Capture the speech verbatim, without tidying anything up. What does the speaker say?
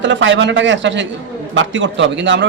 তাহলে five hundred টাকা extra বাড়তি করতে হবে, কিন্তু আমরা।